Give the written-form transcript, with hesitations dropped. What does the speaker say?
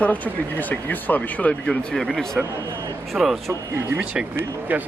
Taraf çok ilgimi çekti. Yusuf abi, şurayı bir görüntüleyebilirsen. Şuralar çok ilgimi çekti. Gerçekten.